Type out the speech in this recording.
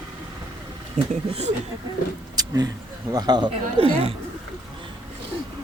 Wow.